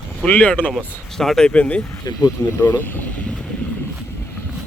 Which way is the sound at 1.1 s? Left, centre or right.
Centre.